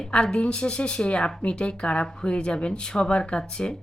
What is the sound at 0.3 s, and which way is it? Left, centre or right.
Speech, left.